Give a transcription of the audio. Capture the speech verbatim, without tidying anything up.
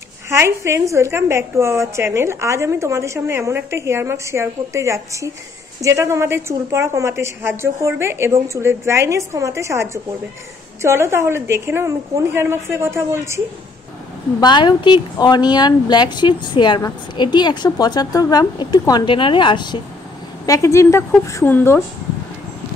Hi friends, welcome back to our channel. আজ আমি তোমাদের সামনে এমন একটা hair mask share করতে যাচ্ছি যেটা তোমাদের চুল পড়া কমাতে সাহায্য করবে এবং চুলের ড্রাইনেস কমাতে সাহায্য করবে। চলো তাহলে দেখে নাও আমি কোন হেয়ার মাস্কের কথা বলছি। Biotique onion black seeds hair mask. এটি একশো পঁচাত্তর গ্রাম একটি কন্টেনারে আসছে। প্যাকেজিংটা খুব সুন্দর।